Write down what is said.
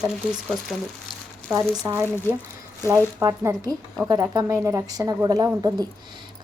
తీసుకొస్తుంది. వారి సాన్నిధ్యం లైఫ్ పార్ట్నర్కి ఒక రకమైన రక్షణ గోడలా ఉంటుంది.